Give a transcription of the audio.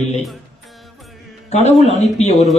இல்லை. கடவுள் அனுப்பிய ஒருவர்.